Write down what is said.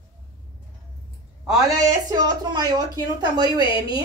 Olha esse outro maiô aqui no tamanho M.